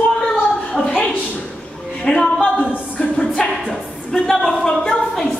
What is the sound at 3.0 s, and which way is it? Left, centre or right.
Music, centre.